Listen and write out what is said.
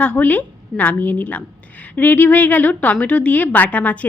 হলে নামিয়ে নিলাম। রেডি হয়ে গেল টমেটো দিয়ে বাটা মাছের।